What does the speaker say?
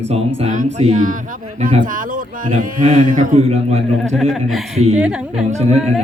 2 3 4 นะครับ อันดับ 5 นะครับคือรางวัลรองชนะเลิศอันดับ 4 รองชนะเลิศอันดับ